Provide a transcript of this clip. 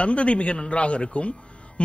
சந்ததி மிக நன்றாக இருக்கும்.